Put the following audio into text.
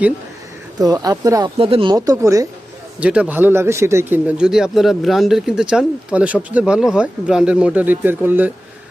তো আপনারা আপনাদের মতো করে যেটা ভালো লাগে সেটাই কিনবেন। যদি আপনারা ব্র্যান্ডের কিনতে চান তাহলে সবচেয়ে ভালো হয় ব্র্যান্ডের মোটর রিপেয়ার করলে।